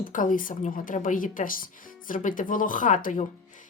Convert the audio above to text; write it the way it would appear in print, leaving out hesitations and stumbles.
Дубка лиса в нього, треба її теж зробити волохатою.